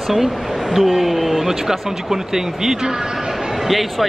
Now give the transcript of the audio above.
Notificação de quando tem vídeo. E é isso aí.